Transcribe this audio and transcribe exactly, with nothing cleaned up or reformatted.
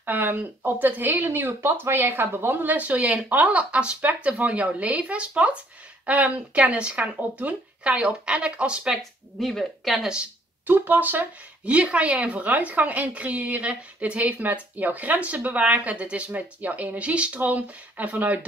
Um, op dit hele nieuwe pad waar jij gaat bewandelen, zul jij in alle aspecten van jouw levenspad um, kennis gaan opdoen. Ga je op elk aspect nieuwe kennis toepassen. Hier ga jij een vooruitgang in creëren. Dit heeft met jouw grenzen bewaken. Dit is met jouw energiestroom. En vanuit